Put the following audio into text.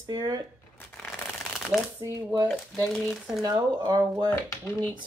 Spirit. Let's see what they need to know or what we need to.